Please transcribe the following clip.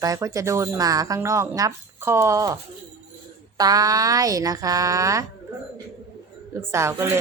ไปก็จะโดนหมาข้างนอกงับคอ ตายนะคะ ลูกสาวก็เลย